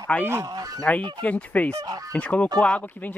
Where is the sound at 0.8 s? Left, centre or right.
Left.